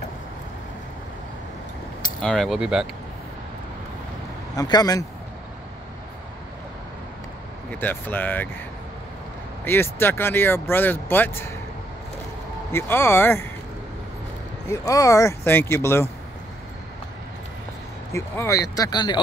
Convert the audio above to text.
All right, we'll be back. I'm coming. Get that flag. Are you stuck under your brother's butt? You are. You are. Thank you, Blue. You are. You're stuck under.